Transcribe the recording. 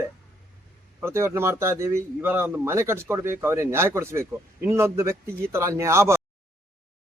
ಪ್ರತಿಭಟನೆ ಮಾಡ್ತಾ ಇದ್ದೀವಿ. ಇವರ ಒಂದು ಮನೆ ಕಟ್ಟಿಸ್ಕೊಡ್ಬೇಕು, ಅವರಿಗೆ ನ್ಯಾಯ ಕೊಡಿಸ್ಬೇಕು. ಇನ್ನೊಂದು ವ್ಯಕ್ತಿ ಈ ತರ ಅನ್ಯಾಯ ಆಗಬಾರ್ದು.